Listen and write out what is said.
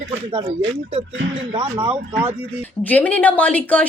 ಕೊಡ್ತೀನಿ. 8 ತಿಂಗಳಿಂದ ನಾವು ಕಾದಿದ್ದೀವಿ. ಜಮೀನಿನ ಮಾಲೀಕ.